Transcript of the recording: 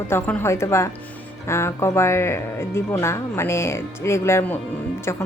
তখন হয়তো বা কভার দিব না, মানে রেগুলার যখন।